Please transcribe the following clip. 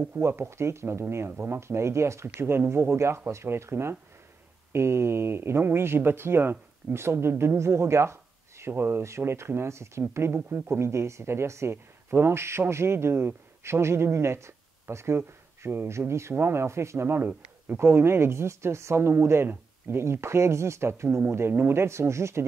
Beaucoup apporté, qui m'a donné vraiment, qui m'a aidé à structurer un nouveau regard, quoi, sur l'être humain. Et donc oui, j'ai bâti une sorte de nouveau regard sur l'être humain. C'est ce qui me plaît beaucoup comme idée, c'est-à-dire c'est vraiment changer de lunettes. Parce que je le dis souvent, mais en fait finalement le corps humain, il existe sans nos modèles. Il préexiste à tous nos modèles. Nos modèles sont juste des